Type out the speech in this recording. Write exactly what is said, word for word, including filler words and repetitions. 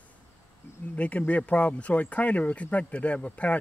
They can be a problem. So I kind of expected to have a patch.